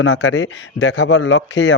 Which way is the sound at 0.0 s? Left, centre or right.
Left.